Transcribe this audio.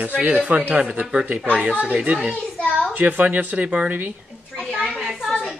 You had a fun time at the birthday party yesterday, didn't you? Did you have fun yesterday, Barnaby? And 3D IMAX is at